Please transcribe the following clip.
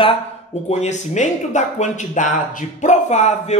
O conhecimento da quantidade provável.